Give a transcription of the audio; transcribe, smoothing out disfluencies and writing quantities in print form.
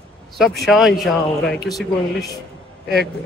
सब शाह ही शाह हो रहा है, किसी को इंग्लिश एक।